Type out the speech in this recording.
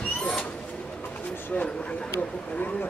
Los compañeros.